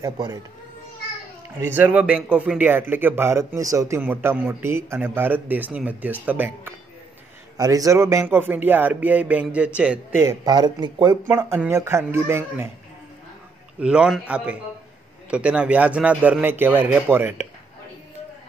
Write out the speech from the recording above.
Repo rate. Reserve Bank of India એટલે કે ભારતની સૌથી મોટા મોટી અને ભારત દેશની મધ્યસ્થ બેંક. આ Reserve Bank of India, RBI bank જે છે તે ભારતની કોઈ પણ અન્ય ખાનગી બેંકને લોન આપે તો તેના વ્યાજના દરને કહેવાય રેપો રેટ.